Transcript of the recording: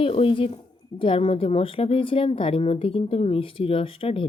ওই যে যার মধ্যে মশলা ভেজেছিলাম তারই মধ্যে কিন্তু আমি মিষ্টি রসটা ঢেলে।